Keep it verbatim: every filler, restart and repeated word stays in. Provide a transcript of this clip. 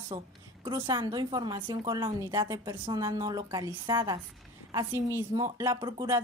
Cruzando información con la unidad de personas no localizadas. Asimismo, la Procuraduría